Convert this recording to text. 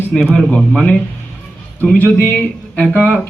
Never gone. মানে তুমি যদি একা।